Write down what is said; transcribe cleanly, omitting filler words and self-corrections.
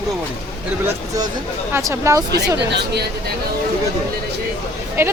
পুরো বডি। এটা blouse piece আছে। আচ্ছা, ব্লাউজ পিসও রয়েছে। ঠিক আছে। এটা।